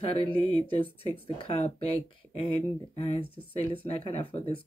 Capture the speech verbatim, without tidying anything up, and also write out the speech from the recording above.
Literally just takes the car back and uh, just say, listen, I can't afford this.